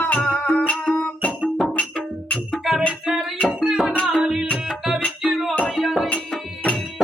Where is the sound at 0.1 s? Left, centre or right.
Left.